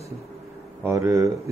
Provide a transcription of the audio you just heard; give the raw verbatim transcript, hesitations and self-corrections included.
और।